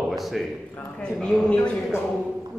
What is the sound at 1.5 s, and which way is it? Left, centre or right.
Speech, centre.